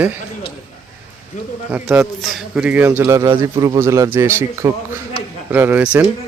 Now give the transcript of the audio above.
অর্থাৎ কুড়িগ্রাম জেলার রাজীবপুর উপজেলার যে শিক্ষকরা রয়েছেন।